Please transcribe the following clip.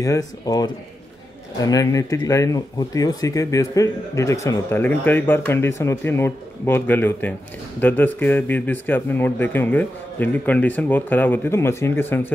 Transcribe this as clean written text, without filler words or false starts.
है और magnetic line होती है, उसी के बेस पे डिटेक्शन होता है। लेकिन कई बार कंडीशन होती है, नोट बहुत गले होते हैं, 10-10 के 20-20 के आपने नोट देखे होंगे जिनकी कंडीशन बहुत ख़राब होती है, तो मशीन के सेंसर।